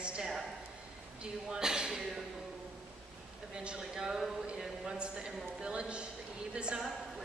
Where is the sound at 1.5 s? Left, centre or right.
Centre.